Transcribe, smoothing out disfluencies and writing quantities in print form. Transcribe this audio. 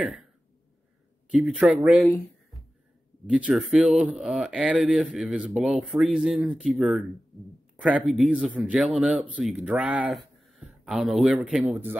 Keep your truck ready. Get your fuel additive if it's below freezing. Keep your crappy diesel from gelling up so you can drive. I don't know whoever came up with this.